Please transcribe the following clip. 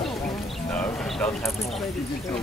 No, but it does have horns.